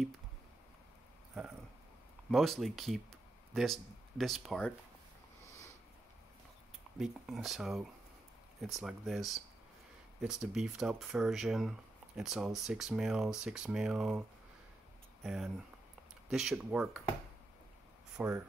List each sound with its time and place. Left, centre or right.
2.3 s speech: centre
7.0 s speech: centre
15.2 s speech: centre
18.1 s speech: centre